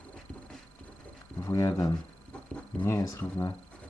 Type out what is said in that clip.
W1 nie jest równe.